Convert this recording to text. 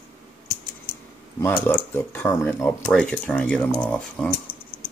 My luck, they're permanent, and I'll break it trying to get them off, huh?